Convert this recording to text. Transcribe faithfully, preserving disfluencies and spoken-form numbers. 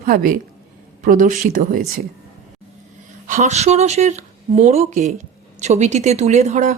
ভাবে প্রদর্শিত হয়েছে। হাস্যরসের মোড়কে ছবিটিতে তুলে ধরা।